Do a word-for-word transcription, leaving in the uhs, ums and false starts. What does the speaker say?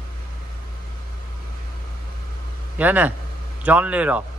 Yana jonliroq.